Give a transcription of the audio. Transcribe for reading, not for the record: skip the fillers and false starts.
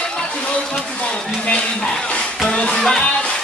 Much an old country boy with Blue Canyon hat. Pearls and eyes.